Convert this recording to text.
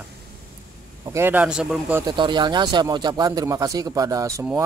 Oke, dan sebelum ke tutorialnya saya mau ucapkan terima kasih kepada semua